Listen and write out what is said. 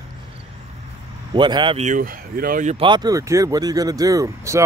what have you. You know, you're popular kid, what are you going to do? So.